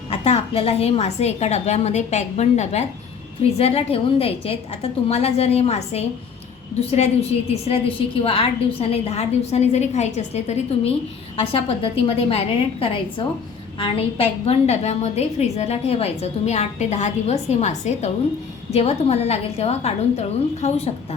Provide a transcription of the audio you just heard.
आता आपल्याला हे मासे एका डब्यामध्ये, पॅकबंद डब्यात फ्रीझरला ठेवून द्यायचे आहेत. आता तुम्हाला जर हे मासे दुसऱ्या दिवशी, तिसऱ्या दिवशी किंवा 8 दिवसांनी, 10 दिवसांनी जरी खायचे असले तरी तुम्ही अशा पद्धतीमध्ये मॅरिनेट करायचं आणि पॅकबंद डब्यामध्ये फ्रीझरला ठेवायचं. तुम्ही 8 ते 10 दिवस हे मासे तळून जेव्हा तुम्हाला लागेल तेव्हा काढून तळून खाऊ शकता.